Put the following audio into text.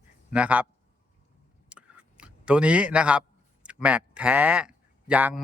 นะครับ ตัวนี้นะครับ แม็กแท้ยาง